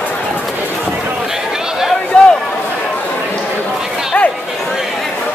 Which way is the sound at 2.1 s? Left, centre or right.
Left.